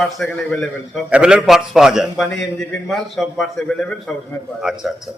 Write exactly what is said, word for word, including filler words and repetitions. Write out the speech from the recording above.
Parts এখানে available সব। Available parts পাওয়া যায়। কোম্পানি এমজিপির মাল, সব পার্টস অ্যাভেলেবেল, সব সময় পাওয়া যায়। আচ্ছা আচ্ছা।